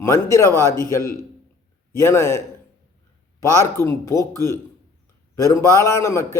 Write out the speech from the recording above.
மந்திரவாதிகள் என பார்க்கும் போக்கு பெரும்பாலான மக்கள்.